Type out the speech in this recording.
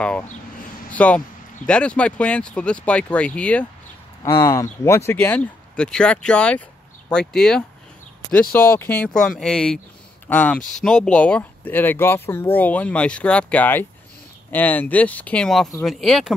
So that is my plans for this bike right here. Once again, the track drive right there. This all came from a snowblower that I got from Roland, my scrap guy. And this came off of an air compressor.